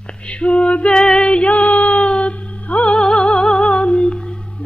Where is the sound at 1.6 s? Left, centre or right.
Left.